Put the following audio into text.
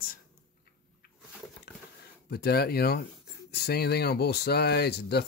But that, you know, same thing on both sides.